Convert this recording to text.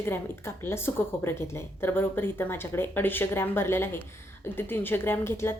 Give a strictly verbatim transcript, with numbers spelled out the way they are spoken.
Gram इतकं आपल्याला सुकं खोबरं घेतलं आहे. तर बरोबर इथं माझ्याकडे अडीचशे ग्रॅम भरलेलं आहे. अगदी तीनशे ग्रॅम घेतला.